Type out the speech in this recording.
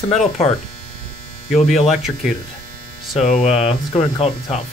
The metal part, you'll be electrocuted. So let's go ahead and call it the top.